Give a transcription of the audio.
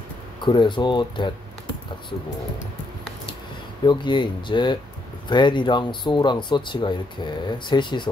그래서 that 딱 쓰고 여기에 이제 very랑 so랑 such가 이렇게 셋이서.